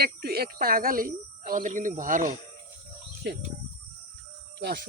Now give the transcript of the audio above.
একটু এক পা আগালেই আমাদের কিন্তু ভারত, বুঝছেন? তো আসলে।